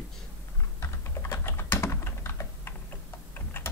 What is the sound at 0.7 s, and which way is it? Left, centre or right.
Typing, left.